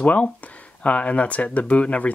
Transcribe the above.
Well. And that's it. The boot and everything.